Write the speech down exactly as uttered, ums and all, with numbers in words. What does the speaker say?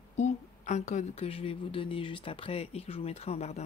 ou un code que je vais vous donner juste après et que je vous mettrai en barre d'infos.